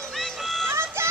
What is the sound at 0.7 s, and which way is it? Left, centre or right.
Run, right.